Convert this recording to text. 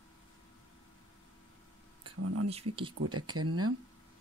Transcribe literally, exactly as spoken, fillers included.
Kann man auch nicht wirklich gut erkennen, ne?